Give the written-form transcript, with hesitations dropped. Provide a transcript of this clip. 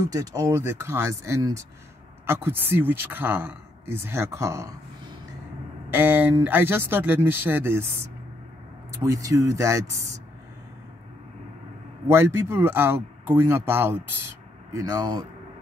Looked at all the cars and I could see which car is her car. And I just thought, let me share this with you, that while people are going about, you know,